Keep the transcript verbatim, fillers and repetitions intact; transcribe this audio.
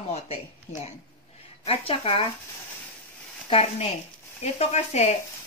Kamote. Yan. At saka, karne. Ito kasi,